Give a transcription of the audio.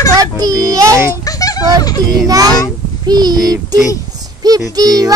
48, 49, 50, 51.